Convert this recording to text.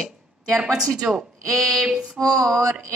ત્યાર પછી જો, A for.